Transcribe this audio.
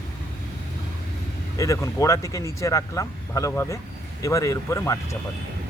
এই দেখুন, গোড়াটিকে নিচে রাখলাম ভালোভাবে। এবার এর উপরে মাটি চাপা দিয়ে দেব।